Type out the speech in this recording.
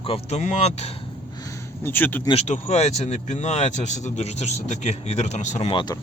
Автомат. Нічого тут не штовхається, не пінається, все тут дуже. Це ж все-таки гідротрансформатор.